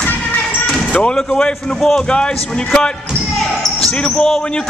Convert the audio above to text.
Don't look away from the ball, guys, when you cut. See the ball when you